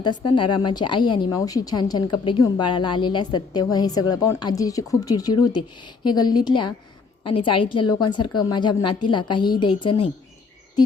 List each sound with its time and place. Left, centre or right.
0.0 s a woman's voice: centre